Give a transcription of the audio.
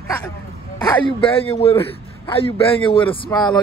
How you banging with a smile on